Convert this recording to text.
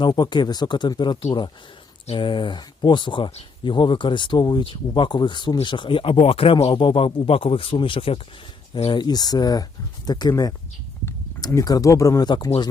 Навпаки, висока температура, посуха, його використовують у бакових сумішах або окремо, або у бакових сумішах, як із такими мікродобрами, так можна.